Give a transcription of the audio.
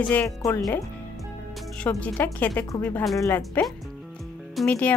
ভেজে করলে সবজিটা খেতে খুবই ভালো লাগবে। মিডিয়াম।